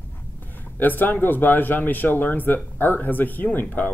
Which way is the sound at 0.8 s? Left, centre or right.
Left.